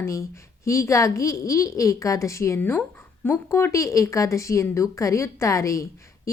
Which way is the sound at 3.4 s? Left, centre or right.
Left.